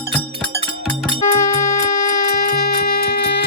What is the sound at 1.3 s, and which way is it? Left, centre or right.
Music, centre.